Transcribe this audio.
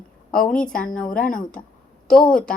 अवनीचा नवरा नव्हता. तो होता.